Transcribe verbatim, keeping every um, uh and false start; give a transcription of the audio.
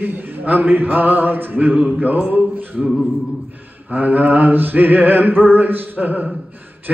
And me heart will go too. And as he embraced her,